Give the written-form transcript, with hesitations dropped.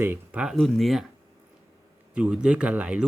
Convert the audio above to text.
กพระรุ่นนี้ อยู่ด้วยกันหลายรุ่น